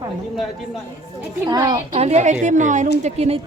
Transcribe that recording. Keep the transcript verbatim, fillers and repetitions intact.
ไอติมหน่อยไอติมหน่อย อ้าวเอาเรียกไอติมหน่อยลุงจะกินไอ